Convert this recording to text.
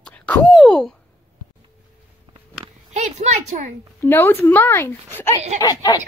Cool! Hey, it's my turn. No, it's mine.